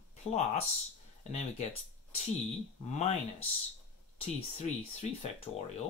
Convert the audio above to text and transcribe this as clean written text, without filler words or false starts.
Plus, and then we get t minus t3 3 factorial.